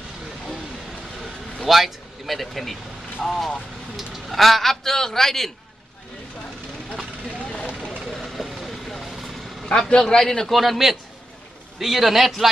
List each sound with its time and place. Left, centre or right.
1.7 s a man's voice: centre
7.2 s vehicle: left
8.1 s vehicle: centre
9.7 s a man's voice: left
10.0 s a man's voice: centre
10.6 s a man's voice: centre